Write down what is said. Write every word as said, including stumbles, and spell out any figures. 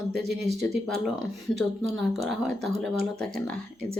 মধ্যে জিনিস যদি ভালো যত্ন না করা হয় তাহলে ভালো থাকে না। এই যে।